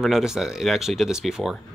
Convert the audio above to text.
Never noticed that it actually did this before.